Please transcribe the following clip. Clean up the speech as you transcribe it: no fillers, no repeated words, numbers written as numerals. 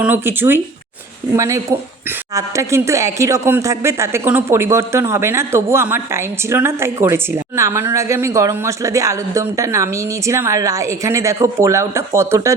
কোনো কিছুই মানে স্বাদটা কিন্তু একই রকম থাকবে, তাতে কোনো পরিবর্তন হবে না। তবুও আমার টাইম ছিল না, তাই করেছিলাম। নামানোর আগে আমি গরম মশলা দিয়ে আলুর দমটা নামিয়ে নিয়েছিলাম। আর এখানে দেখো পোলাওটা কতটা।